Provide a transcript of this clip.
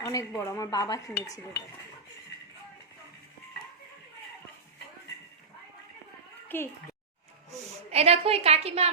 অনেক বড়, আমার বাবা কিনেছিল এটা। কি এই দেখো, এই কাকিমা।